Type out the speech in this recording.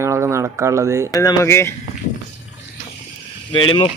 കാര്യങ്ങളൊക്കെ നടക്കാനുള്ളത്. നമുക്ക് വെളിമുക്ക്.